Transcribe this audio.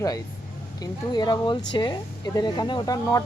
Rice, কিন্তু এরা বলছে এদের এখানে ওটা নট.